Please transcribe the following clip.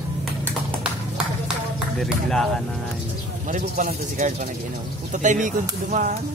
Diriglaan na nga yun. Maribok pa lang to si Carl pa nag-inom. Puta tayo mikon to duman.